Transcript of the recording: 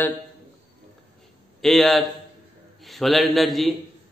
Air, solar energy.